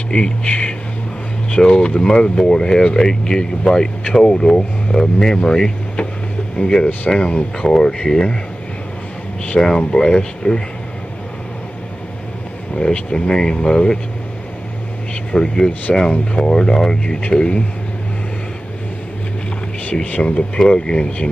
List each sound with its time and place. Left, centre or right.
0.1 s speech: left
9.6 s speech: centre
12.7 s speech: left
15.3 s speech: centre
19.9 s speech: left